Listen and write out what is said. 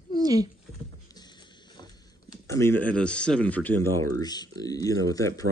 I mean, at a 7 for $10, you know, at that price.